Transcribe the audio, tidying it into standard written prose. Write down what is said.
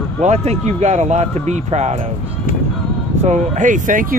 Well, I think you've got a lot to be proud of. So, hey, thank you.